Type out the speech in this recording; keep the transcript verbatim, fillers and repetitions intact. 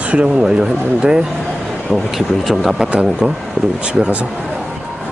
수령은 완료했는데 너무 기분이 좀 나빴다는 거, 그리고 집에 가서.